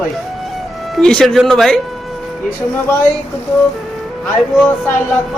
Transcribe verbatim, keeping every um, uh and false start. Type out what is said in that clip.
ভাই। কিসের জন্য ভাই? এই সময় ভাই কিন্তু আইবো চার লাখ।